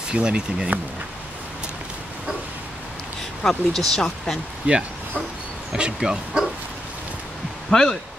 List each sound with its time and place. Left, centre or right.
0.1 s speech: centre
3.4 s speech: centre
4.7 s speech: right
5.9 s speech: centre
7.7 s speech: centre